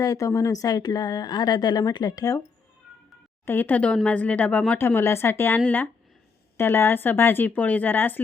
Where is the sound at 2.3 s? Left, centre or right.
Left.